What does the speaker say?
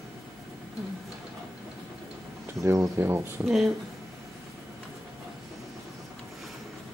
To deal with the ulcer. Yeah.